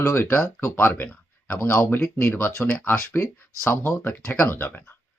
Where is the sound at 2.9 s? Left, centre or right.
Left.